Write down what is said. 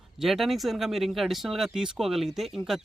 జైటానిక్స్ కనుక మీరు ఇంకా అడిషనల్గా తీసుకోగలిగితే ఇంకా